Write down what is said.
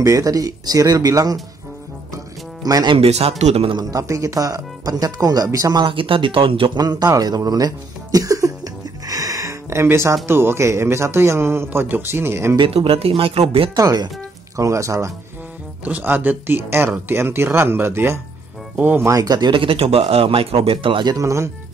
Tadi Cyril bilang main MB1 teman-teman, tapi kita pencet kok nggak bisa, malah kita ditonjok mental ya teman-teman ya. MB1, oke, MB1 yang pojok sini ya. MB itu berarti micro battle ya kalau nggak salah. Terus ada TR, TNT Run berarti ya. Oh my god, ya udah kita coba micro battle aja teman-teman.